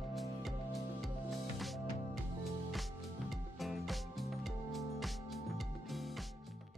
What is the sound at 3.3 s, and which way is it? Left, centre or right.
Music, centre.